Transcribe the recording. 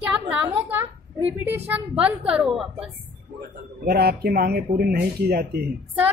कि आप नामों का रिपीटेशन बंद करो वापस। अगर आपकी मांगें पूरी नहीं की जाती हैं। सर।